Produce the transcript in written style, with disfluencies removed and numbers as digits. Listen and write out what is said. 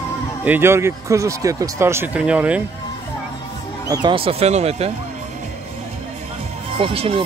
И Георги Кузовски е тук, старши треньор им. А там са феновете. После ще ми